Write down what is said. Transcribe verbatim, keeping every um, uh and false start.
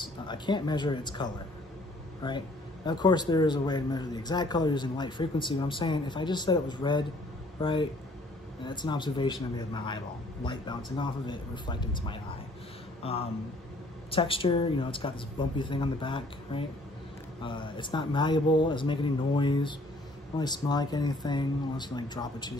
I can't measure its color, right? Of course, there is a way to measure the exact color using light frequency, but I'm saying if I just said it was red, right, that's an observation I made with my eyeball. Light bouncing off of it, reflecting to my eye. Um, texture, you know, it's got this bumpy thing on the back, right? Uh, it's not malleable, it doesn't make any noise, doesn't really smell like anything unless you like drop a cheese.